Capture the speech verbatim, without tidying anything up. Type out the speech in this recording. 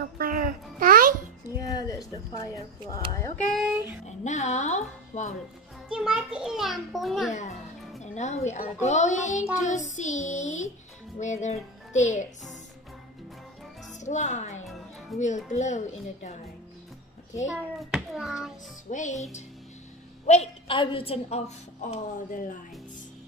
Firefly? Yeah, that's the firefly. Okay. And now, wow. Dimatiin lampunya. Yeah. And now we are going to see whether this slime will glow in the dark. Okay. Firefly. Just wait. Wait, I will turn off all the lights.